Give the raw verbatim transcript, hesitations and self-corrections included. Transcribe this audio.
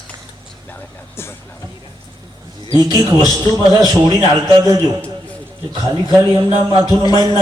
એક એક વસ્તુ બધા છોડીને હાલતા જજો. ખાલી ખાલી એમના માથું નમાઈને.